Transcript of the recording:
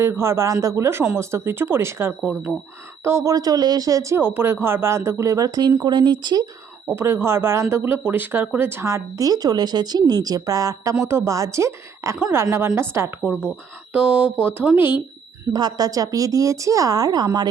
ঘর বারান্দাগুলো সমস্ত কিছু পরিষ্কার করব। তো ওপরে চলে এসেছি, ওপরে ঘর বারান্দাগুলো এবার ক্লিন করে নিচ্ছি। ওপরে ঘর বারান্দাগুলো পরিষ্কার করে ঝাঁট দিয়ে চলে এসেছি নিচে। প্রায় 8টা মতো বাজে, এখন রান্নাবান্না স্টার্ট করব। তো প্রথমেই ভাতটা চাপিয়ে দিয়েছি, আর আমার।